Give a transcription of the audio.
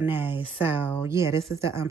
So yeah, this is the